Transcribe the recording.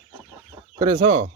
그래서.